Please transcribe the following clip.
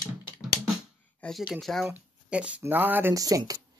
As you can tell, it's not in sync.